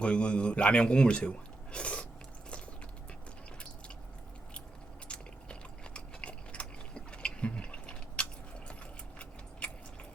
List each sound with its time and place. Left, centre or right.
0.0 s a man's voice: left
5.0 s biting: left
9.6 s a sound: left